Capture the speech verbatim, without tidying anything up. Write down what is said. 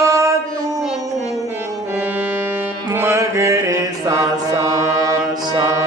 तू, मगरे सा सा सा.